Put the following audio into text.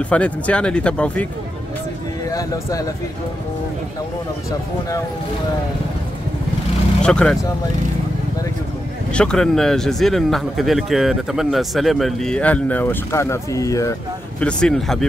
الفانات نتاعنا اللي تبعوا فيك. يا سيدي أهلا وسهلا فيكم وبتنورونا وبتشرفونا. شكرا. ان شاء الله يبارك لكم. شكرا جزيلا. نحن كذلك نتمنى السلامة لاهلنا واشقائنا في فلسطين الحبيبة.